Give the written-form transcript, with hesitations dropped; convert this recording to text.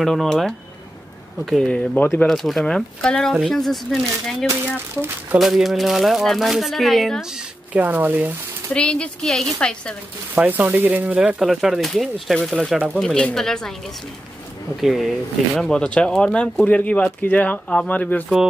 होने वाला है। ओके, बहुत ही प्यारा सूट है ma'am. Colour options इसमें मिल जाएंगे भैया आपको। कलर ये मिलने वाला है। और मैम इसकी रेंज क्या आने वाली है? रेंज इसकी आएगी 570। 570 की रेंज मिलेगा। कलर चार्ट देखिए, इस टाइप के कलर चार्ट आपको मिलेंगे। कलर्स आएंगे इसमें। ओके ठीक है मैम, बहुत अच्छा है। और मैम कुरियर की बात की जाए, आप हमारे व्यूअर्स को